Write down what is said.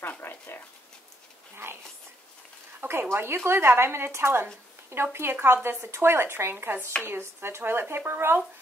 Front right there. Nice. Okay, while you glue that, I'm going to tell him, you know, Pia called this a toilet train because she used the toilet paper roll.